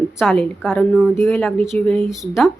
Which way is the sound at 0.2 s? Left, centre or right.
Centre.